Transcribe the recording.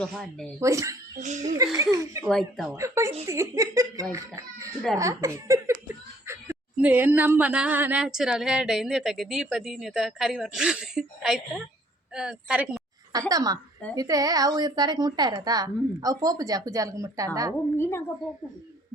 ಹೋಯ್ತವ. ಹೋಯ್ತಿ. ಹೋಯ್ತ. ನಮ್ಮನ natural hair dye ಇಂದೆ ತಗೆ ದೀಪ ದೀನೆತ ಕರಿ ಬರ್ತದೆ ಆಯ್ತಾ? ತರೆಕ್ ಅತ್ತಮ್ಮ ಇತ್ತೆ ಅವು ತರೆಕ್ ಮುಟ್ಟ ಇರತ್ತಾ? ಅವು ಪೋಪುಜ ಕುಜಾಲ್ಗ್ ಮುಟ್ಟಾಂಡ? ಅವು ಮೀನಾಗ ಪೋಪು.